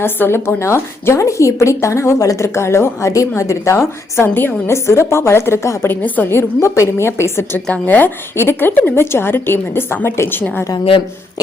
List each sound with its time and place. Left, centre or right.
0.0 s a woman's voice: left
7.7 s a woman's voice: left